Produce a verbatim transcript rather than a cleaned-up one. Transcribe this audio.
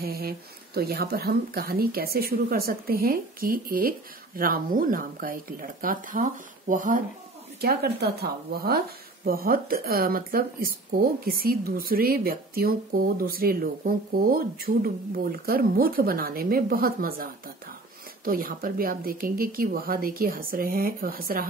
हैं। तो यहाँ पर हम कहानी कैसे शुरू कर सकते हैं कि एक रामू नाम का एक लड़का था, वह क्या करता था, वह बहुत आ, मतलब इसको किसी दूसरे व्यक्तियों को, दूसरे लोगों को झूठ बोलकर मूर्ख बनाने में बहुत मजा आता था। तो यहाँ पर भी आप देखेंगे कि वह देखिए हंस रहे हैं, हंस रहा।